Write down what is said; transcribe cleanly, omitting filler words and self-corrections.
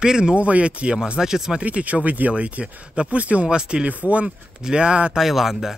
Теперь новая тема. Значит, смотрите, что вы делаете. Допустим, у вас телефон для Таиланда.